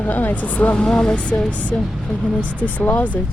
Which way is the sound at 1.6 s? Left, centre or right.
Left.